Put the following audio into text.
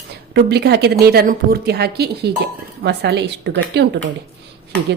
ರುಬ್ಲಿಕ್ಕೆ ಹಾಕಿದ ನೀರನ್ನು ಪೂರ್ತಿ ಹಾಕಿ ಹೀಗೆ ಮಸಾಲೆ ಇಷ್ಟು ಗಟ್ಟಿ ಉಂಟು ನೋಡಿ. ಹೀಗೆ.